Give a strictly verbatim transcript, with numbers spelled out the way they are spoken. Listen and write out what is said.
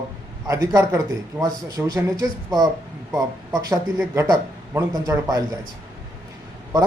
अधिकार करते किंवा शिवसेनेचेच प प पक्षातील एक घटक म्हणून त्यांच्याकडे पाहिलं जायचं.